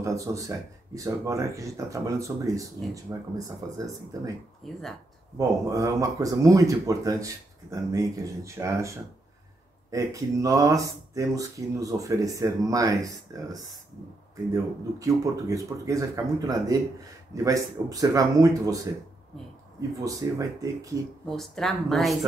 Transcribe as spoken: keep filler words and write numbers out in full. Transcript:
Contatos sociais. Isso agora é que a gente está trabalhando sobre isso. A gente vai começar a fazer assim também. Exato. Bom, uma coisa muito importante que também que a gente acha é que nós temos que nos oferecer mais, entendeu? Do que o português. O português vai ficar muito na dele, ele vai observar muito você. É. E você vai ter que mostrar mais. Mostrar.